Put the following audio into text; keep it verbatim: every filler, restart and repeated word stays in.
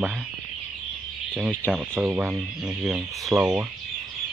បាទអញ្ចឹងវាចាប់អត់សូវបាននេះវា slow។